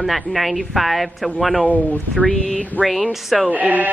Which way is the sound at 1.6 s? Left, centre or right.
Left.